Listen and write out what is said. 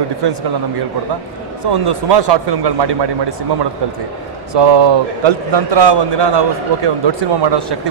ಡಿಫ್ರೆನ್ಸ್ಗಳನ್ನ ನಮ್ಗೆ ಹೇಳ್ಕೊಡ್ತಾ, ಸೊ ಒಂದು ಸುಮಾರು ಶಾರ್ಟ್ ಫಿಲ್ಮ್ಗಳು ಮಾಡಿ ಮಾಡಿ ಮಾಡಿ ಸಿನಿಮಾ ಮಾಡೋದು ಕಲ್ತ್ವಿ. ಸೊ ಕಲ್ತ ನಂತರ ಒಂದಿನ ನಾವು ಓಕೆ, ಒಂದು ದೊಡ್ಡ ಸಿನಿಮಾ ಮಾಡೋ ಶಕ್ತಿ.